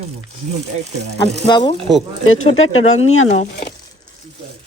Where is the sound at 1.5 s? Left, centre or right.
Centre.